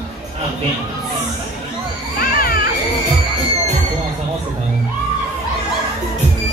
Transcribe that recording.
Advance. Thomas rausgegangen.